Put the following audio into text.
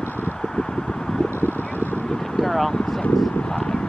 Good girl. 6, 5.